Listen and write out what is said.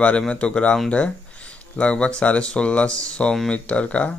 बारे में तो ग्राउंड है लगभग 1650 मीटर का।